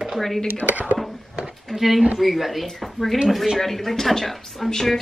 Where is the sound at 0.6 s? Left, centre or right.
Left.